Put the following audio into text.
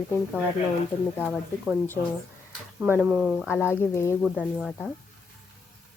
కవర్లో ఉంటుంది కాబట్టి కొంచెం మనము అలాగే వేయకూడదు అనమాట.